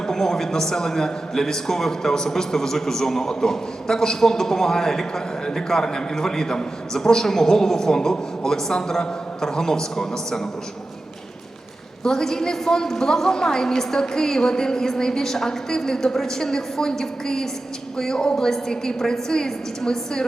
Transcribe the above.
Допомогу від населення для військових та особисто везуть у зону АТО. Також фонд допомагає лікарням, інвалідам. Запрошуємо голову фонду Олександра Таргановського на сцену. Прошу. Благодійний фонд «Благомай», місто Київ, один із найбільш активних доброчинних фондів Київської області, який працює з дітьми-сиротами.